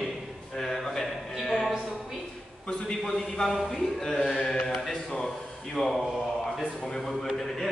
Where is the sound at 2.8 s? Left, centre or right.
Centre.